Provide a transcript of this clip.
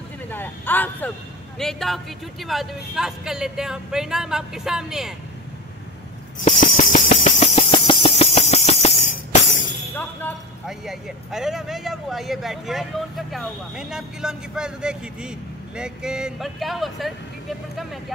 जिम्मेदार है। आप सब नेताओं की झूठी बातों पर विश्वास कर लेते हैं और परिणाम आपके सामने है। Knock knock. आइए आइए। अरे रमेश बाबू आइए बैठिए। लोन का क्या हुआ? मैंने आपकी लोन की फाइल तो देखी थी, लेकिन पर क्या हुआ सर? पेपर कम है क्या?